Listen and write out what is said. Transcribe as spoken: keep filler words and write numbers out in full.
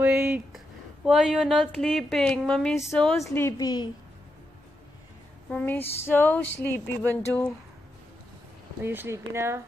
Awake. Why you are not sleeping? Mommy is so sleepy. Mommy is so sleepy, Bantu. Are you sleepy now?